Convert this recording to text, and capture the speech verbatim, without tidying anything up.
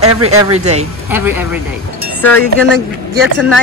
Every, every day. Every, every day. So you're gonna get a nice